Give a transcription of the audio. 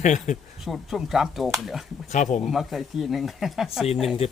สูตรซุ่มสามตัวคนเดียว ครับผม ผมมักใส่ที่หนึ่ง 41ที่